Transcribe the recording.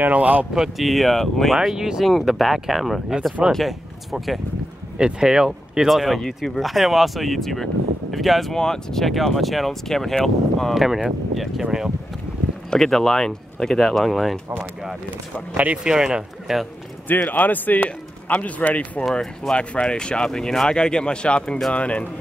Channel. I'll put the link. Why are you using the back camera? Use the front. 4K. It's 4K. It's Hale. He's also a YouTuber. I am also a YouTuber. If you guys want to check out my channel, it's Cameron Hale. Cameron Hale? Yeah, Cameron Hale. Look at the line. Look at that long line. Oh my God, dude, that's fucking. How do you feel right now, Hale? Dude, honestly, I'm just ready for Black Friday shopping. You know, I got to get my shopping done, and